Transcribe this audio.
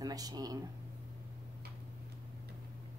The machine.